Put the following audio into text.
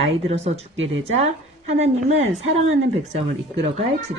나이 들어서 죽게 되자 하나님은 사랑하는 백성을 이끌어갈